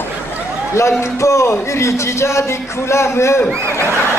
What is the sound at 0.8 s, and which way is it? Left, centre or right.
A man's voice, left.